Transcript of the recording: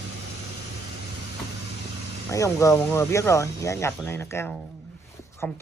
Mấy dòng G mọi người biết rồi, giá nhập ở đây nó cao không.